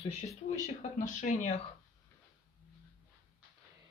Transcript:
Существующих отношениях.